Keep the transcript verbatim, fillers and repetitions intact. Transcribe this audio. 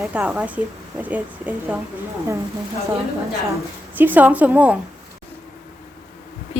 เก้าเก้าสิบสิบเอ็ดสิบเอ็ดสิบสองหนึ่งหนึ่งสองสองสามสิบสองชั่วโมง.